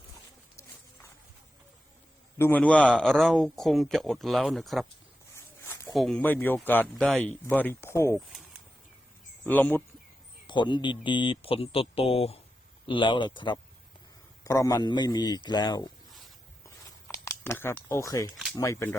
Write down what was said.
ดูเหมือนว่าเราคงจะอดแล้วนะครับ คงไม่มีโอกาสได้บริโภค ละมุด ผลดีๆ ผลโตๆ แล้วล่ะครับ เพราะมันไม่มีอีกแล้ว นะครับ โอเค ไม่เป็นไร